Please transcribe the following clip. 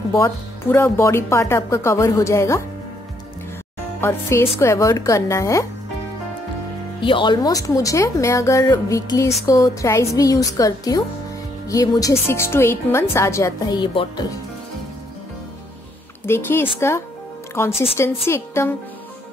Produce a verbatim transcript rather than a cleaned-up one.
बहुत पूरा body part आपका कवर हो जाएगा और फेस को अवॉइड करना है। ये ऑलमोस्ट मुझे, मैं अगर वीकली इसको थ्राइस भी यूज करती हूँ, ये मुझे six to eight months आ जाता है ये बॉटल। देखिए इसका कंसिस्टेंसी एकदम।